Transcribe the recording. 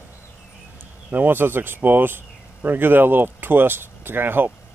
Now once that's exposed, we're going to give that a little twist to kind of help